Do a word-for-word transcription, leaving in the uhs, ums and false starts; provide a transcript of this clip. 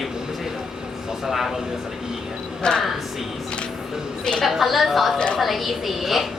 ผมไม่ใช่แบบสอสลารอเรือสระอีเงี้ย อ่า เป็นสีสี สีแบบ color สอเสือสระอีสี